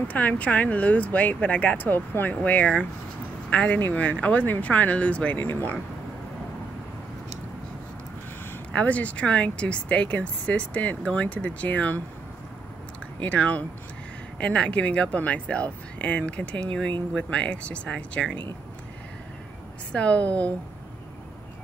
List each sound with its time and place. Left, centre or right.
0.1 s speech: left
8.7 s speech: left
13.2 s speech: left
19.9 s speech: left